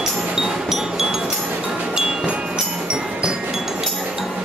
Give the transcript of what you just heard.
(no speech)